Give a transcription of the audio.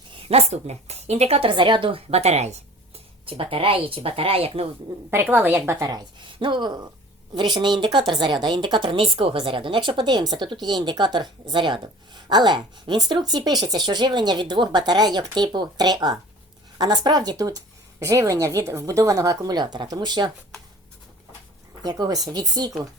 Наступне. Індикатор заряду батарей. Чи батареї, чи батарейок, ну, переклали як батарей. Ну, вирішений не індикатор заряду, а індикатор низького заряду. Ну, якщо подивимося, то тут є індикатор заряду. Але в інструкції пишеться, що живлення від двох батарейок типу 3А. А насправді тут живлення від вбудованого акумулятора, тому що якогось відсіку.